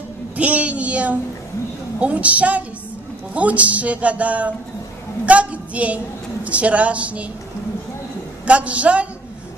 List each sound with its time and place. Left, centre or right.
0.4 s a woman's voice: centre
8.5 s speech: centre